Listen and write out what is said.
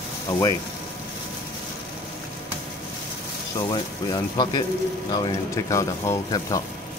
Away. So when we unplug it, now we can take out the whole captop.